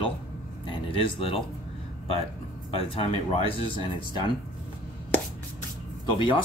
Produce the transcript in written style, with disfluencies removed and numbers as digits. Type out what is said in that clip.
And it is little, but by the time it rises and it's done, they'll be awesome.